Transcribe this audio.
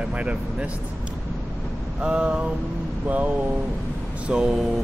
I might have missed? Well, so.